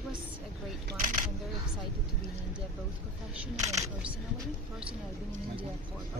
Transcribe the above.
Was a great one. I'm very excited to be in India, both professionally and personally. Personally, I've been in India for